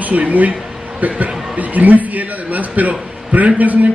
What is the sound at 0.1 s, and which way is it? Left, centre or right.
A man's voice, right.